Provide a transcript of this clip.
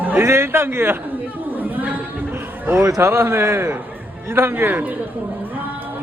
이제 1단계야. 오, 잘하네. 2단계.